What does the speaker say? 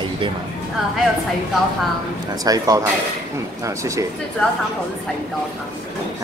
鱼对吗？还有柴鱼高汤。柴鱼高汤。嗯，那谢谢。最主要汤头是柴鱼高汤。